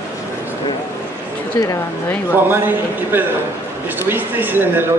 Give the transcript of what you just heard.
Yo estoy grabando, ¿eh? Igual. Juan Mari y Pedro, estuvisteis en el